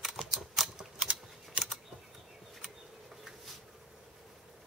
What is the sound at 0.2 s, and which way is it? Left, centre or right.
Typing, centre.